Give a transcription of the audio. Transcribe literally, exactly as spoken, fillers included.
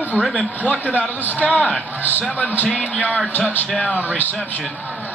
Over him and plucked it out of the sky. seventeen-yard touchdown reception.